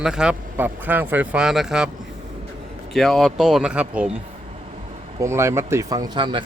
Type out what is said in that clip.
นะครับ ปรับข้างไฟฟ้านะครับ เกียร์ออโต้นะครับผม พวงมาลัย multifunction นะ